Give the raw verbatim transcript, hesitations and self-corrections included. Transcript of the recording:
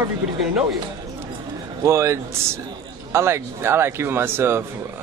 Everybody's gonna know you. Well, it's I like I like keeping myself.